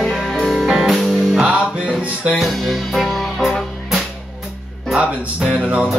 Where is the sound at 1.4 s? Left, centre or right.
Right.